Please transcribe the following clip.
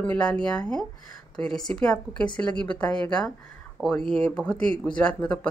मिला लिया है। तो ये रेसिपी आपको कैसी लगी बताइएगा। और ये बहुत ही गुजरात में तो।